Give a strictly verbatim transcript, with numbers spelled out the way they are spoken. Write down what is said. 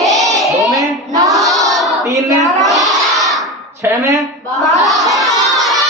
दो में, तीन में, छह में।